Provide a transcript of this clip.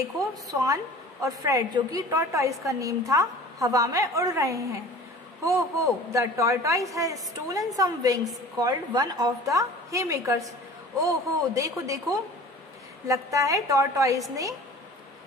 देखो, स्वान और फ्रेड, जो कि टॉर्टॉइज का नेम था, हवा में उड़ रहे हैं। Ho ho, the tortoise has stolen some wings, called one of the haymakers. ओ हो, देखो देखो, लगता है टॉर्टॉइज ने।